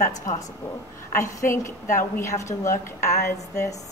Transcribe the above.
That's possible. I think that we have to look as this.